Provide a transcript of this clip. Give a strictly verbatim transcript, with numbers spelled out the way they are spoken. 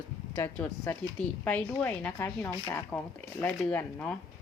จะจดสถิติไปด้วยนะคะ พี่น้องจ๋าของแต่ละเดือนเนาะ